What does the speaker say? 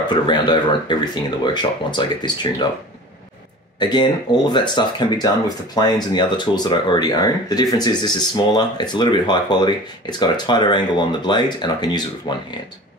I put a roundover on everything in the workshop once I get this tuned up. Again, all of that stuff can be done with the planes and the other tools that I already own. The difference is this is smaller, it's a little bit high quality, it's got a tighter angle on the blade, and I can use it with one hand.